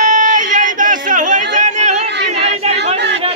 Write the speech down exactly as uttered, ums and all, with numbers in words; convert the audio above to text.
यही बास होइजाने हो कि।